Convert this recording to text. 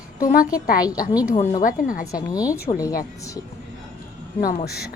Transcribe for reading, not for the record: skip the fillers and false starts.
তোমাকে তাই আমি ধন্যবাদ না জানিয়েই চলে যাচ্ছি। নমস্কার।